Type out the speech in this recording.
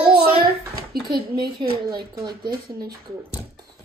Or you could make her like go like this and then she go.